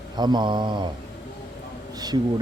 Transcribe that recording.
아마 시골.